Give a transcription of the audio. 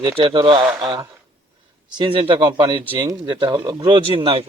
যেটা হলো সিনজেন্টা কোম্পানির জিঙ্ক, যেটা হলো গ্রোজিন নামে।